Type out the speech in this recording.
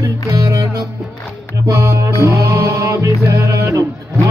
சரணம். சுவாமி சரணம்.